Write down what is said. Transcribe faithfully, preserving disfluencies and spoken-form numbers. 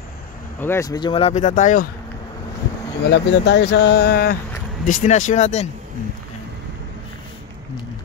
Oh guys, medyo malapit na tayo. Medyo malapit na tayo sa destinasyon natin. Hmm.